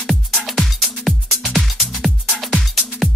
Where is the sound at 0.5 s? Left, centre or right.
Centre.